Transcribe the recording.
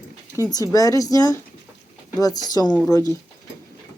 В кінці березня, 27 вроді.